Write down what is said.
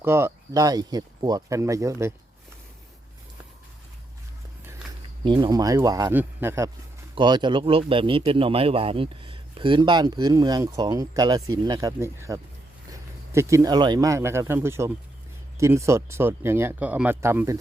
ก็ได้เห็ดปวกกันมาเยอะเลย นี่หน่อไม้หวานนะครับกอจะลกๆแบบนี้เป็นหน่อไม้หวานพื้นบ้านพื้นเมืองของกาฬสินธุ์นะครับนี่ครับ จะกินอร่อยมากนะครับ ท่านผู้ชม กินสดๆอย่างเงี้ยก็เอามาตำเป็น